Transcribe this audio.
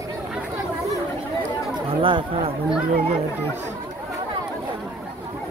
Wallahi kana ban biyo.